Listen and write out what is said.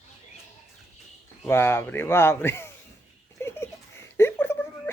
বাপরে বাপরে। এই পড়ছে, পড়ছে, পড়ছে।